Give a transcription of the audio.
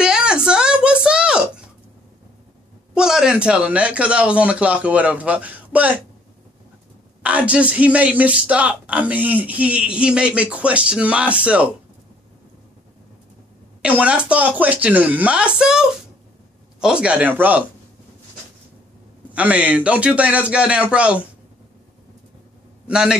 Damn it, son, what's up? Well, I didn't tell him that because I was on the clock or whatever. But he made me stop. I mean, he made me question myself. And when I start questioning myself, oh, it's a goddamn problem. I mean, don't you think that's a goddamn problem? Now, nigga.